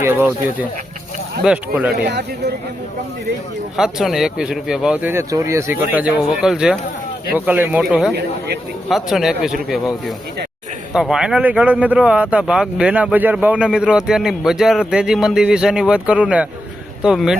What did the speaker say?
ભાવ થયો છે. બેસ્ટ ક્વોલિટી, 721 રૂપિયા ભાવ થયો છે. 84 કટ્ટા જેવો વકલ છે. વકલ એ મોટો છે. 721 રૂપિયા ભાવ થયો. તો ફાઇનલી ખેડૂત મિત્રો, આ હતા ભાગ 2ના બજાર ભાવને. મિત્રો, અત્યારની બજાર તેજી મંદી વિશેની વાત કરું ને તો.